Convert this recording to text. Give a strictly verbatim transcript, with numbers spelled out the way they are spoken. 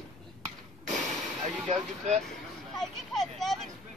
There you go. Good cut. Hey, good cut, seven.